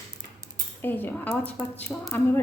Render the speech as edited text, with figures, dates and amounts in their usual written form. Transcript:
এই যে আওয়াজ পাচ্ছ, আমি এবার।